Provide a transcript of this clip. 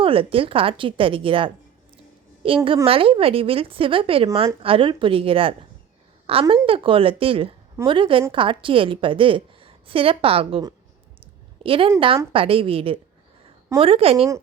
கோலத்தில் காட்சி தருகிறார். இங்கு மலை வடிவில் சிவபெருமான் அருள் புரிகிறார். அமர்ந்த கோலத்தில் முருகன் காட்சியளிப்பது சிறப்பாகும். இரண்டாம் படைவீடு முருகனின்.